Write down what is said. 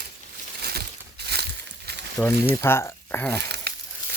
ตอนนี้พระ